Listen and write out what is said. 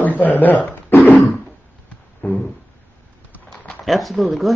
We find out. Absolutely. Go